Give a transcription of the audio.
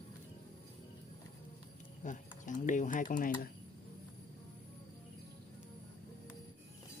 Rồi, chặn đều hai con này rồi.